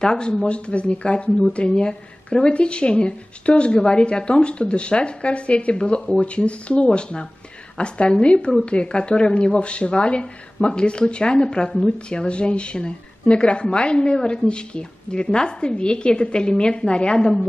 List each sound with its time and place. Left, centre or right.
0.0 s speech: centre